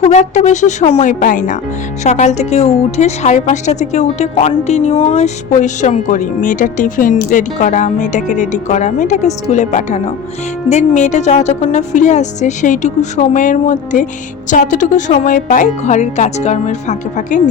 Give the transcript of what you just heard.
খুব একটা বেশি সময় পাই না। সকাল থেকে উঠে 5:30 থেকে উঠে কন্টিনিউয়াস পরিশ্রম করি। মেয়েটার টিফিন রেডি করা, মেয়েটাকে রেডি করা, মেয়েটাকে স্কুলে পাঠানো, দেন মেয়েটা যতক্ষণ না ফিরে আসছে সেইটুকু সময়ের মধ্যে যতটুকু সময় পাই ঘরের কাজকর্মের ফাঁকে ফাঁকে।